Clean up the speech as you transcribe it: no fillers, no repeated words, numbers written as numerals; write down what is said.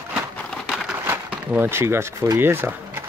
O antigo acho que foi esse, ó.